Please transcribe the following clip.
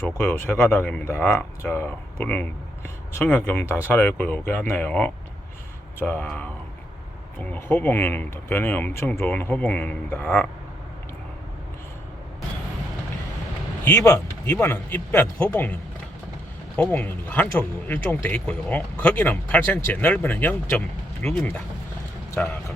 좋고요. 세 가닥입니다. 자, 뿌리는 성약겸 다 살아있고요. 괜찮네요. 자, 호복륜입니다. 변이 엄청 좋은 호복륜입니다. 2번은 입변 호복륜입니다. 호복륜이고 한촉이고 일종대 있고요. 크기는 8cm, 넓이는 0.6입니다. 자,